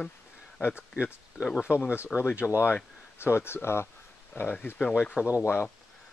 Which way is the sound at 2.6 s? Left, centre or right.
Left.